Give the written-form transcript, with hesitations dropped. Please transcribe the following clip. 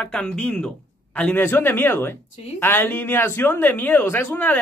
Cambindo. Alineación de miedo, ¿eh? Sí. Alineación de miedo. O sea, es una de